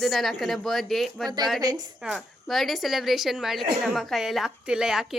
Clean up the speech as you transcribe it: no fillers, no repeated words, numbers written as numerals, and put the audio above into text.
ಇದು ನನ್ನ ಅಕ್ಕನ birthday, but birthday celebration ಮಾಡಲಿಕ್ಕೆ ನಮ್ಮ ಕೈಯಲ್ಲಿ ಆಗ್ತಿಲ್ಲ. ಯಾಕೆ?